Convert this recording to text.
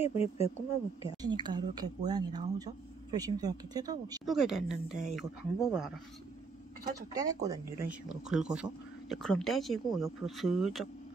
브리프에 꾸며볼게요. 그러니까 이렇게 모양이 나오죠? 조심스럽게 뜯어봅시다. 예쁘게 됐는데 이거 방법을 알았어. 이렇게 살짝 떼냈거든요. 이런 식으로 긁어서. 근데 그럼 떼지고 옆으로 슬쩍.